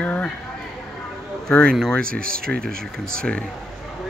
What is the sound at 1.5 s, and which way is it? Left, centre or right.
Speech, centre.